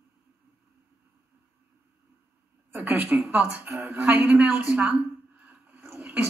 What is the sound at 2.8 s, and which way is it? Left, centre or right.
Speech, right.